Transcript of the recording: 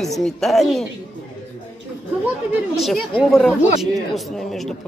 Сметане. Шеф-повара очень вкусная, между прочим.